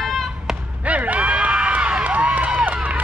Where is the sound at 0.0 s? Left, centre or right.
Centre.